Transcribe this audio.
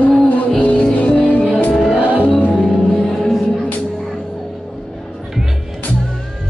Easy when you're loving him.